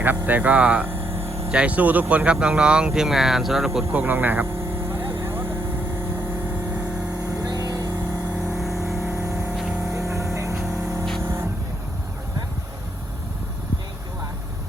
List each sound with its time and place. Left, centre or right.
0.0 s speech: right
1.5 s speech: centre
3.9 s vehicle: right
7.3 s vehicle: right
7.9 s vehicle: right
8.4 s vehicle: centre
9.9 s vehicle: right
10.5 s music: centre
10.8 s vehicle: right